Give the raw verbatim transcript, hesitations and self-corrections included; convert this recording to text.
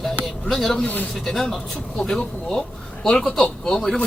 예, 물론 여러분이 보셨을 때는 막 춥고 배고프고 먹을 것도 없고 뭐 이런 거.